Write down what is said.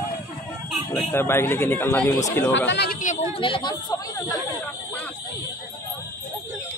लगता है बाइक लेके निकलना भी मुश्किल होगा।